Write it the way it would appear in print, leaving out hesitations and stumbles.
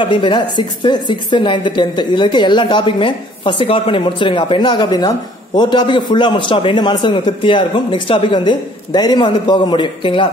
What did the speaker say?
அப்படின்னு பார்த்தீங்கன்னா 6th, 9th, 10th இதுல இருக்க எல்லா டாபிக்குமே ஃபர்ஸ்ட் கவர் பண்ணி முடிச்சிருங்க. அப்ப என்ன ஆகும் அப்படின்னா ஒரு டாபிக் ஃபுல்லா முடிச்சிட்டோம் அப்படின்னு மனசு உங்களுக்கு திருப்தியா இருக்கும். நெக்ஸ்ட் டாபிக் வந்து தைரியமா வந்து போக முடியும். ஓகேங்களா?